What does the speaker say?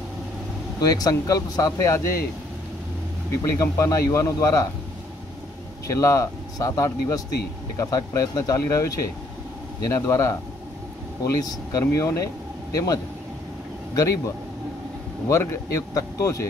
તો એક સંકલ્પ સાથે આજે પીપળી કંપાના યુવાનો દ્વારા છેલ્લા 7-8 દિવસથી એક અથાગ પ્રયત્ન ચાલી રહ્યો છે, જેના દ્વારા પોલીસ કર્મીઓને તેમજ ગરીબ વર્ગ એક તકતો છે.